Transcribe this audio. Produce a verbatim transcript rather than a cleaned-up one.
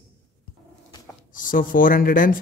So four hundred and